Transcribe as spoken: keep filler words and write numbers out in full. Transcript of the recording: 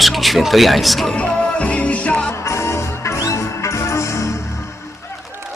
Świętojańskiej.